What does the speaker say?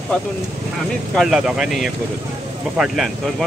पासून आमीच काडला दोगांनी हें करून फाटल्यान.